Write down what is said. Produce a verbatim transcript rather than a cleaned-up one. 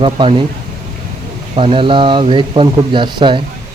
पाणी, पाण्याला वेग पण खूप जास्त आहे.